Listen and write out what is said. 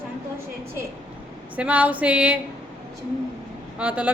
સંતોષે છે. શેમાં આવશે એ? હા, તો.